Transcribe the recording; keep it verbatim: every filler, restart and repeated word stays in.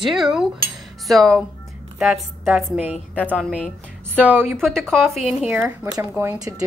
Do. So that's, that's me. That's on me. So you put the coffee in here, which I'm going to do.